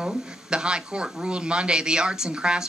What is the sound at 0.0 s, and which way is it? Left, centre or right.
Speech, centre.